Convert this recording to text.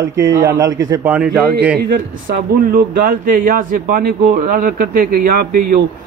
के या नलके से पानी डाल के। इधर साबुन लोग डालते हैं, यहाँ से पानी को ऑर्डर करते हैं कि यहाँ पे यो।